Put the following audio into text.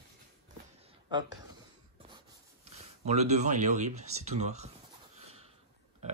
Hop. Bon, le devant, il est horrible, c'est tout noir.